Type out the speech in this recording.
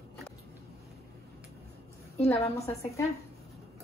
Y la vamos a secar.